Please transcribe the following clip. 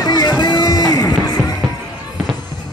Happy.